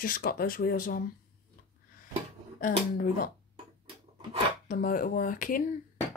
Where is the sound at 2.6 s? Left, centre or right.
Left.